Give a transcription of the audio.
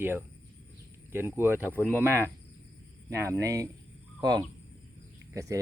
เดียว จนกว่าถ้าฝนบ่มา น้ำในคลอง ก็สิ